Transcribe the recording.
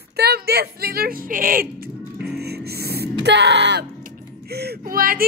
Stop this little shit! Stop! What?